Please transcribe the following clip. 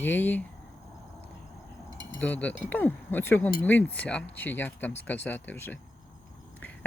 Ну, оцього млинця, чи як там сказати вже.